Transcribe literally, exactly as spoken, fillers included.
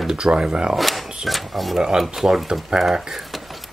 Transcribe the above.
The drive out. So I'm gonna unplug the back.